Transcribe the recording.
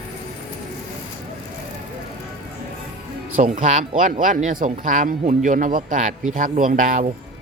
สงครามอ้วนอ้วนเนี่ยสงครามหุ่นยนต์อวกาศพิทักษ์ดวงดาว